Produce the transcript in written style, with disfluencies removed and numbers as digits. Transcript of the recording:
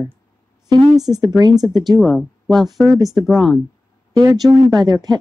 Phineas is the brains of the duo, while Ferb is the brawn. They are joined by their pet